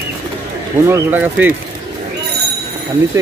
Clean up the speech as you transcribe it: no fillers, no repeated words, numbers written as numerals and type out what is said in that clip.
1500 টাকা ফিক্স। আর নিচে।